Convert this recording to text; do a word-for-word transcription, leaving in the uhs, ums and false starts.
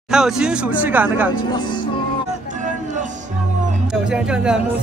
还有金属质感的感觉。我现在站在莫。